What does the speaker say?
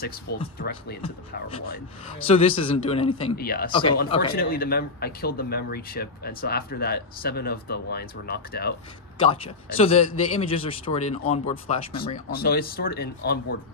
6 volts directly into the power line. So this isn't doing anything. Yeah, so unfortunately, I killed the memory chip, and so after that, 7 of the lines were knocked out. Gotcha. So the images are stored in onboard flash memory. So it's stored in onboard.